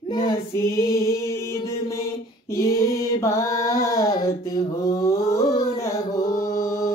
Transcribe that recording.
नसीब में ये बात हो न हो।